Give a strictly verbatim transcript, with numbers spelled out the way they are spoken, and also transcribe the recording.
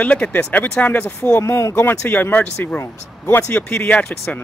Look at this. Every time there's a full moon, go into your emergency rooms. Go into your pediatric center.